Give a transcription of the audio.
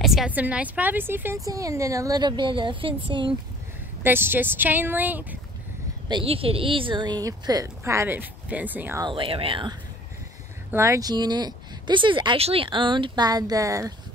It's got some nice privacy fencing and then a little bit of fencing that's just chain link, but you could easily put private fencing all the way around. Large unit. This is actually owned by the